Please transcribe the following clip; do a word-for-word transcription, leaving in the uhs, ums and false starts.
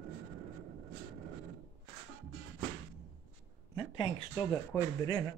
That tank's still got quite a bit in it.